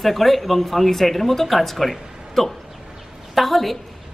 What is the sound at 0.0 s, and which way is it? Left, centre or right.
A woman's voice, centre.